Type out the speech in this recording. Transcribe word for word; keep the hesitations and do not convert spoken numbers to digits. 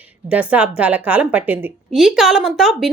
దశాబ్దాల కాలం పట్టింది. ఈ కాలమంతా.